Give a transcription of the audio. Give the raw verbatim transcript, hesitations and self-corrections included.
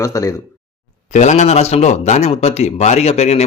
వ్యవస్థ లేదు. తెలంగాణ రాష్ట్రంలో ధాన్యం ఉత్పత్తి భారీగా పెరిగిన.